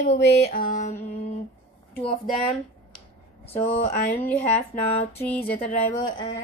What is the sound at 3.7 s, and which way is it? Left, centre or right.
Speech, left.